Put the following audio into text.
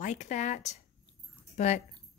Like that, but